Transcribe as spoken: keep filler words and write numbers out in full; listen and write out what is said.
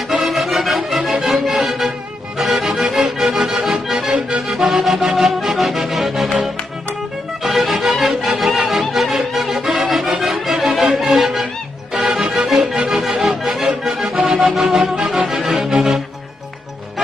(no speech)